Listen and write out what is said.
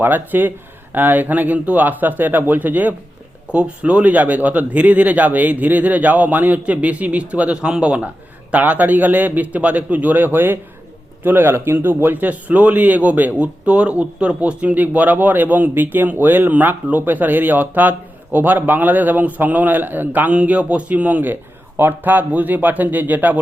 বাড়াচ্ছে। এখানে কিন্তু আস্তে আস্তে এটা বলছে যে খুব স্লোলি যাবে, অর্থাৎ ধীরে ধীরে যাবে। এই ধীরে ধীরে যাওয়া মানে হচ্ছে বেশি বৃষ্টিপাতের সম্ভাবনা। তাড়াতাড়ি গেলে বৃষ্টিপাত একটু জোরে হয়ে চলে গেল, কিন্তু বলছে স্লোলি এগোবে উত্তর উত্তর পশ্চিম দিক বরাবর এবং became well marked low pressure area, অর্থাৎ ওভার বাংলাদেশ এবং সংলগ্ন গাঙ্গেয় পশ্চিমবঙ্গে। অর্থাৎ বুঝতেই পারছেন যে যেটা।